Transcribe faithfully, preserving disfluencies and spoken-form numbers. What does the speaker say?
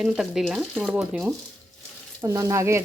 ಏನು ತೆಗ್ದಿಲ್ಲ, ನೋಡ್ಬೋದು ನೀವು. ಒಂದೊಂದು ಹಾಗೆ.